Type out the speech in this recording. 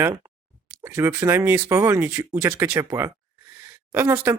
Żeby przynajmniej spowolnić ucieczkę ciepła. Wewnątrz.